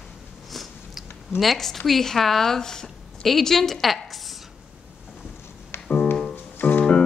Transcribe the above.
Next we have Agent X.